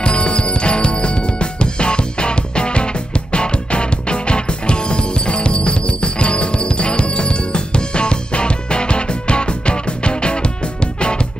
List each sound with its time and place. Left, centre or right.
0.0 s music: left